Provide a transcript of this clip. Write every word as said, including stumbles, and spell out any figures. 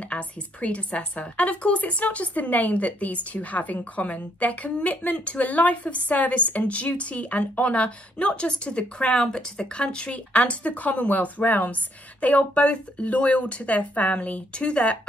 As his predecessor. And of course, it's not just the name that these two have in common, their commitment to a life of service and duty and honour, not just to the crown, but to the country and to the Commonwealth realms. They are both loyal to their family, to their